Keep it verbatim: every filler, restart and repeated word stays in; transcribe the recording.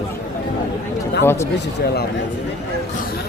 দাম তো বেশি চেয়ে লাভ নেই।